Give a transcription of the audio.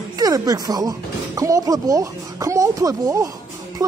Get it, big fella. Come on, play ball. Come on, play ball. Play.